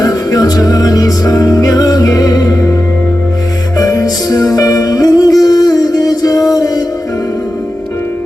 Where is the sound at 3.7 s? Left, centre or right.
Left.